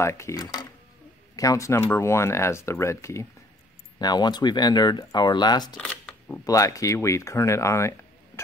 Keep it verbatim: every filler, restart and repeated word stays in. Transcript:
Black key counts number one as the red key. Now once we've entered our last black key, we turn it on.